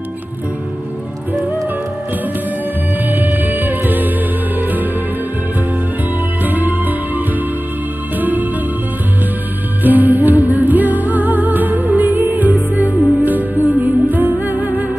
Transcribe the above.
깨어나면 네 생각뿐인데.